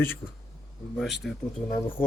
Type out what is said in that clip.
Бачите, тут вона виходить.